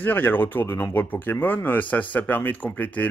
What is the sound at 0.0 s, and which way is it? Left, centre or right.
Speech, left.